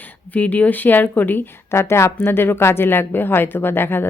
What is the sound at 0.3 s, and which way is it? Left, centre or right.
A woman's voice, centre.